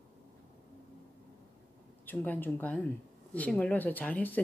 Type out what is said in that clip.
중간중간 심을 넣어서 잘 했으니까.